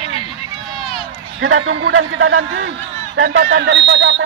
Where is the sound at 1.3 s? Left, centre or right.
Right.